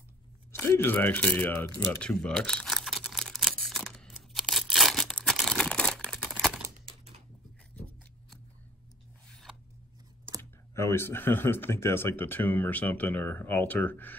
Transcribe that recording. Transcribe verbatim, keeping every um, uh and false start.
Stage is actually uh, about two bucks. I always think that's like the tomb or something, or altar.